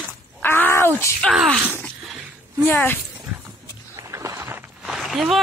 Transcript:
Auć! Ah! Nie. Nie.